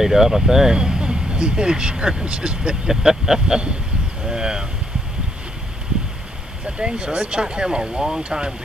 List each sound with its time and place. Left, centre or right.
0.0 s speech: centre
6.8 s speech: right